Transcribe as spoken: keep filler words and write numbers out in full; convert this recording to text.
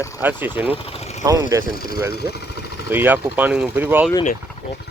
આરસીસીનું foundation ભરવાયું છે. તો એ આખું પાણીનું ભરવા આવ્યું ને.